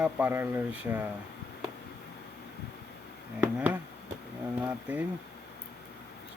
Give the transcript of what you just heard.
Parallel siya. Ayan na. Tingnan natin.